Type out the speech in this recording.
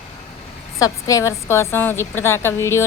Subscribers కోసం ఇప్పుడు దాకా వీడియో.